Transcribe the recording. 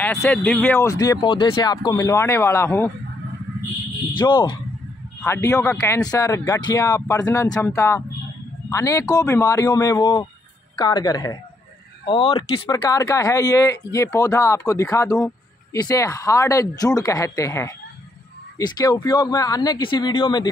ऐसे दिव्य औषधीय पौधे से आपको मिलवाने वाला हूँ जो हड्डियों का कैंसर, गठिया, प्रजनन क्षमता, अनेकों बीमारियों में वो कारगर है। और किस प्रकार का है ये पौधा आपको दिखा दूं। इसे हाड़ जुड़ कहते हैं। इसके उपयोग मैं अन्य किसी वीडियो में।